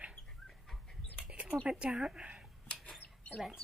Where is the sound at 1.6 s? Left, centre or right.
Centre.